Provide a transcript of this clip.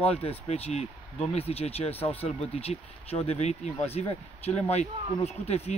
Alte specii domestice ce s-au sălbăticit și au devenit invazive, cele mai cunoscute fiind